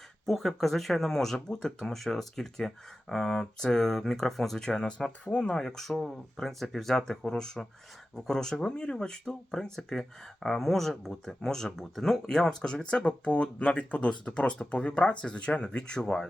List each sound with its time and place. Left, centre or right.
0.3 s speech: centre; by 5.6 s left
5.6 s speech: centre